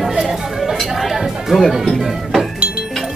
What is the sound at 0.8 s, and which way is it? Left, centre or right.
Music, centre.